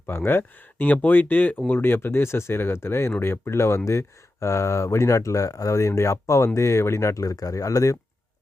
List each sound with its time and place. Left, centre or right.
0.1 s speech: left